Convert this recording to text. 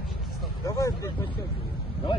Давай, блядь, подтягивай.